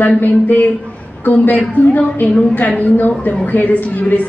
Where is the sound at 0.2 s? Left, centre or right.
Left.